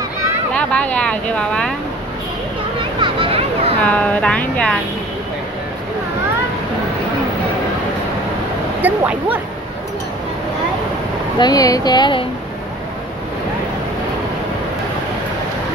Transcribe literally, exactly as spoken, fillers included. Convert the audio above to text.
Lá bá ra kìa bà bá. Ờ, tặng cho anh. Dính quậy quá. Đứng gì che đi.